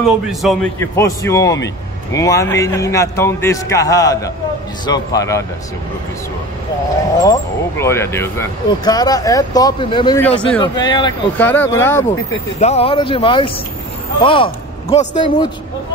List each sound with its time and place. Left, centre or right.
0.0 s speech: centre
7.2 s speech: centre
12.5 s a man's voice: centre